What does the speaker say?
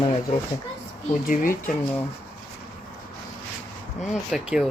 Мене трохи удивительно. Ну, таке.